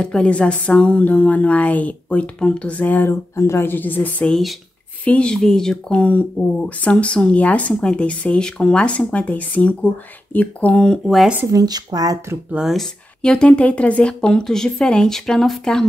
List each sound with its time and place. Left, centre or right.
0.0 s a woman's voice: centre
5.0 s speech: centre
5.9 s a woman's voice: left
11.4 s speech: right
12.6 s speech: centre
13.2 s speech: centre